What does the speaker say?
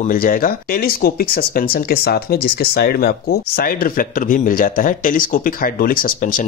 मिल जाएगा telescopic suspension के साथ में, जिसके साइड में आपको साइड रिफ्लेक्टर भी मिल जाता है। Telescopic hydraulic suspension.